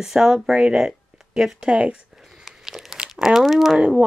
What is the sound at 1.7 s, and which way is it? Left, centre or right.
Speech, right.